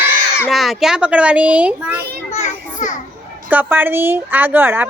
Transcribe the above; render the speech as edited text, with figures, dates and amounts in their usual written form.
ના, ક્યાં પકડવાની? કપાળની આગળ.